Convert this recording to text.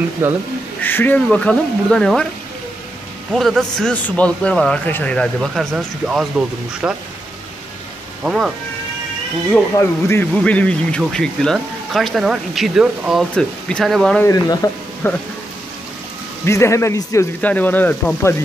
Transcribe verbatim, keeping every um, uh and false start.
Unutmayalım. Şuraya bir bakalım. Burada ne var? Burada da sığ su balıkları var arkadaşlar herhalde. Bakarsanız çünkü az doldurmuşlar. Ama bu yok abi, bu değil. Bu benim ilgimi çok çekti lan. Kaç tane var? iki, dört, altı. Bir tane bana verin lan. Biz de hemen istiyoruz. Bir tane bana ver pampa diye.